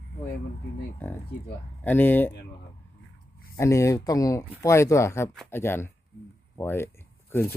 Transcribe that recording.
โอ้ยมันอยู่ในจิตว่ะ อันนี้ แม่นบ่ครับ อันนี้ต้องปล่อยตัวครับ อาจารย์ ปล่อยคืน